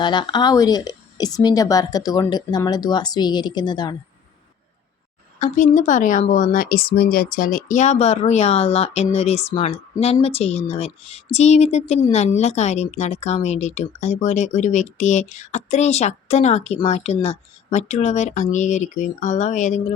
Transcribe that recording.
ആ ഒരു ഇസ്മിന്റെ ബർക്കത്ത് കൊണ്ട് നമ്മൾ ദുആ സ്വീകരിക്കുന്നതാണ്. അപ്പോൾ ഇന്ന് പറയാൻ പോകുന്ന ഇസ്മെന്ന് വെച്ചാൽ യാ ബർറു യാ അല്ലാ എന്നൊരു ഇസ്മാണ്. നന്മ ചെയ്യുന്നവൻ. ജീവിതത്തിൽ നല്ല കാര്യം നടക്കാൻ വേണ്ടിയിട്ടും അതുപോലെ ഒരു വ്യക്തിയെ അത്രയും ശക്തനാക്കി മാറ്റുന്ന, മറ്റുള്ളവർ അംഗീകരിക്കുകയും അള്ളാഹു ഏതെങ്കിലും.